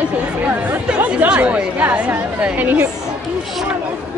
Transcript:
Well done. Enjoy. Yeah. Thanks.